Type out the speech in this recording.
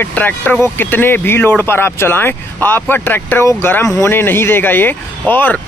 Tractor को कितने भी लोड पर आप चलाएं, आपका ट्रैक्टर को गर्म होने नहीं देगा ये। और।